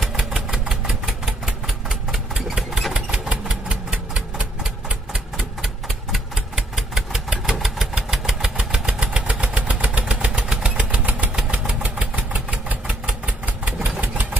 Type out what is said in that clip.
(no speech)